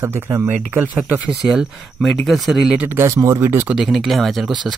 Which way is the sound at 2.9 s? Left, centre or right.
Right.